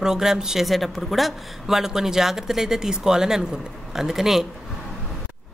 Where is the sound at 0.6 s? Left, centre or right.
Centre.